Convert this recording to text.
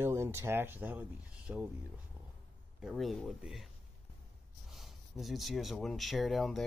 Still intact, that would be so beautiful. It really would be. As you can see, there's a wooden chair down there.